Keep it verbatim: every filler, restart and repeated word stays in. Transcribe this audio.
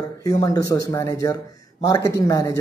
Human resource manager, marketing manager.